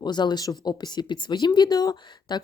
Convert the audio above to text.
залишу в описі під своїм відео. Так.